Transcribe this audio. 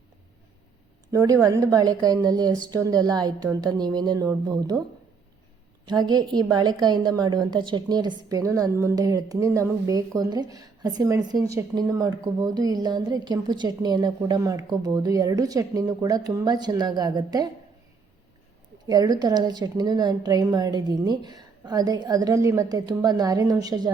ನೋಡಿ, ಒಂದು ಬಾಳೆಕಾಯಿನಲ್ಲಿ ಎಷ್ಟೊಂದೆಲ್ಲ ಆಯಿತು ಅಂತ ನೀವೇನೇ ನೋಡಬಹುದು. ಹಾಗೆ ಈ ಬಾಳೆಕಾಯಿಂದ ಮಾಡುವಂಥ ಚಟ್ನಿ ರೆಸಿಪಿಯನ್ನು ನಾನು ಮುಂದೆ ಹೇಳ್ತೀನಿ. ನಮಗೆ ಬೇಕು ಅಂದರೆ ಹಸಿಮೆಣಸಿನ ಚಟ್ನಿನೂ ಮಾಡ್ಕೋಬೋದು, ಇಲ್ಲಾಂದರೆ ಕೆಂಪು ಚಟ್ನಿಯನ್ನು ಕೂಡ ಮಾಡ್ಕೋಬೋದು. ಎರಡೂ ಚಟ್ನಿನೂ ಕೂಡ ತುಂಬ ಚೆನ್ನಾಗಾಗತ್ತೆ. ಎರಡು ಥರದ ಚಟ್ನಿನೂ ನಾನು ಟ್ರೈ ಮಾಡಿದ್ದೀನಿ. ಅದರಲ್ಲಿ ಮತ್ತು ತುಂಬ ನಾರಿನಂಶ.